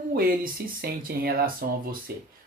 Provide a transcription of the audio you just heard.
ele se sente em relação a você.